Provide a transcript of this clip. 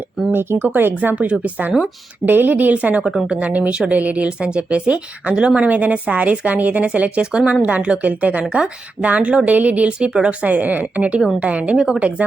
మీకు ఇంకొక ఎగ్జాంపుల్ చూపిస్తాను. డైలీ డీల్స్ అని ఒకటి ఉంటుందండి, మీషో డైలీ డీల్స్ అని చెప్పేసి. అందులో మనం ఏదైనా శారీస్ కానీ ఏదైనా సెలెక్ట్ చేసుకొని మనం దాంట్లోకి వెళ్తే కనుక దాంట్లో డైలీ డీల్స్వి ప్రొడక్ట్స్ అనేటివి ఉంటాయండి. మీకు ఒకటి ఎగ్జాంపుల్.